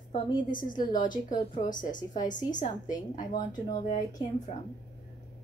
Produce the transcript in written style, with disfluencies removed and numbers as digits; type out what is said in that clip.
For me, this is the logical process. If I see something, I want to know where it came from.